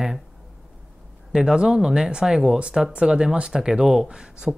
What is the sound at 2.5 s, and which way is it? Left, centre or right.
Speech, right.